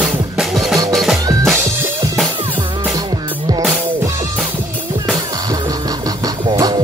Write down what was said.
(no speech)